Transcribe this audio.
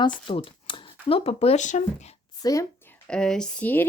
Нас тут. Ну, по-перше, це серія.